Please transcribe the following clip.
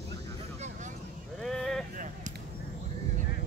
Ready?